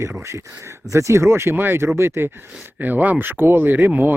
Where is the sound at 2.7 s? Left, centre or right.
Right.